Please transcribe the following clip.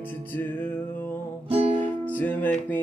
To do to make me.